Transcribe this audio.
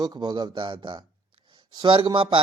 સુખ ભોગવતા હતા. સ્વર્ગમાં.